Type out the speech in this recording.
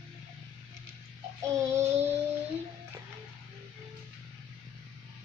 A.